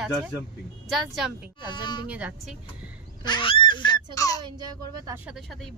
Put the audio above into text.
Just jumping. Just jumping, just jumping এ যাচ্ছি। তো এই বাচ্চাগুলো এনজয় করবে, তার সাথে সাথে এই।